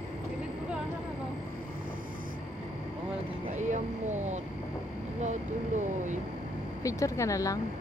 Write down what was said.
Pininturahan ano? Kaiyamot. Wala tuloy. Picture ka na lang.